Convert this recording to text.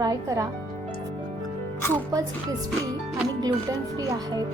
Try करा. खूपच crispy आणि ग्लुटन फ्री आहेत.